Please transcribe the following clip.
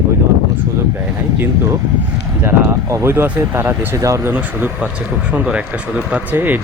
বৈধ হওয়ার কোনো সুযোগ দেয় নাই, কিন্তু যারা অবৈধ আছে তারা দেশে যাওয়ার জন্য সুযোগ পাচ্ছে, খুব সুন্দর একটা সুযোগ পাচ্ছে। এই।